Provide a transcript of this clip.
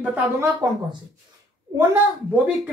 बता दूंगा कौन कौन से। उन वो भी।